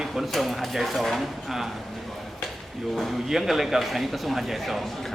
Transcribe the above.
ขนส่งหาดใหญ่2อยู่เยื้องกันเลยกับสถานีขนส่งหาดใหญ่2